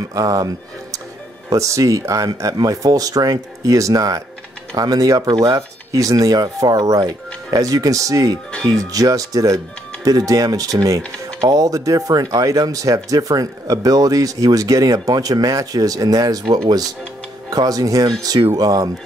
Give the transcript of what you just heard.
Let's see, I'm at my full strength, he is not. I'm in the upper left, he's in the far right. As you can see, he just did a bit of damage to me. All the different items have different abilities. He was getting a bunch of matches, and that is what was causing him to